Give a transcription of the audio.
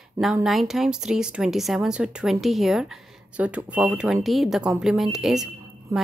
Now 9 times 3 is 27, so 20 here. So for 20 the complement is